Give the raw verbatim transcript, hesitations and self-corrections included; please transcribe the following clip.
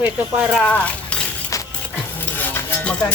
Ito para maganda.